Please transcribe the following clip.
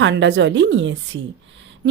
ঠান্ডা জলই নিয়েছি।